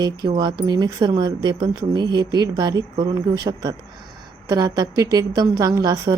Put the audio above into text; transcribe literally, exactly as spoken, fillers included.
किंवा तुम्ही मिक्सरमध्ये पण तुम्ही हे पीठ बारीक करून घेऊ शकतात. तर आता पीठ एकदम चांगलं असं.